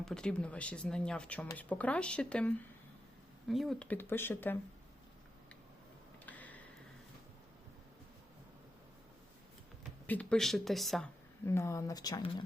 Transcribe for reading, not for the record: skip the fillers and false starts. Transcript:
Потрібно ваші знання в чомусь покращити. І от підпишетеся на навчання.